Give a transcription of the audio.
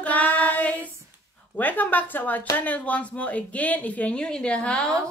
Guys, welcome back to our channel once more again. If you're new in the house,